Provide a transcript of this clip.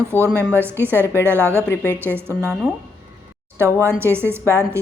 4 మెంబర్స్కి సరిపడేలాగా ప్రిపేర్ చేస్తున్నాను. Stove on చేసి ప్యాన్.